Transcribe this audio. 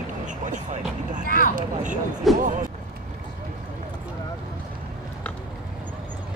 No Spotify e dá tempo para baixar os episódios.